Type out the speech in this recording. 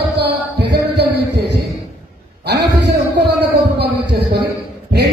Treasury నుంచి release చేసి unofficial ఇంకో 100 కోట్ల రూపాయలు రిలీజ్ చేసుకొని.